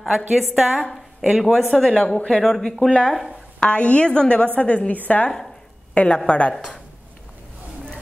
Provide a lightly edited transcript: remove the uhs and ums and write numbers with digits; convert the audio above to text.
Aquí está el hueso del agujero orbicular. Ahí es donde vas a deslizar el aparato.